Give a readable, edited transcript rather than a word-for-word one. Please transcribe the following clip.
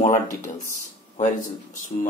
Smaller details. Where is